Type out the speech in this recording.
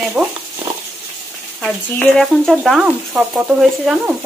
নেব। আর জিরের এখন যা দাম, সব কত হয়েছে জানো?